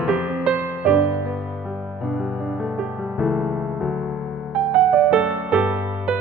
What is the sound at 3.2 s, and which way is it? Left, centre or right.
Music, centre.